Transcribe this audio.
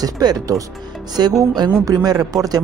Expertos. Según en un primer reporte.